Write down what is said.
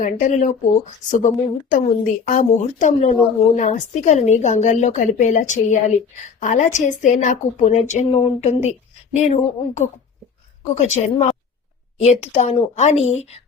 గంటలలోపు శుభముహూర్తం ఉంది. ఆ ముహూర్తంలో నువ్వు నా అస్థికలని గంగల్లో కలిపేలా చెయ్యాలి. అలా చేస్తే నాకు పునర్జన్మ ఉంటుంది. నేను ఇంకొక జన్మ ఎత్తుతాను అని.